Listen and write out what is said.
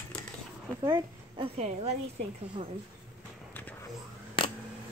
Record? Okay, let me think of one.